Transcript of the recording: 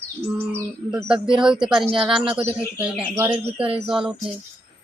বের হইতে পারি না, রান্না করে খাইতে পারি না, ঘরের ভিতরে জল ওঠে।